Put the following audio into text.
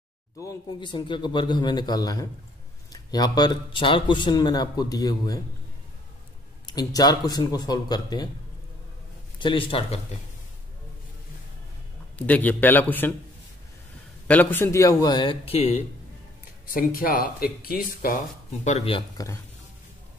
दो अंकों की संख्या का वर्ग हमें निकालना है। यहाँ पर चार क्वेश्चन मैंने आपको दिए हुए हैं, इन चार क्वेश्चन को सॉल्व करते हैं। चलिए स्टार्ट करते हैं। देखिए पहला क्वेश्चन दिया हुआ है कि संख्या 21 का वर्ग ज्ञात करें।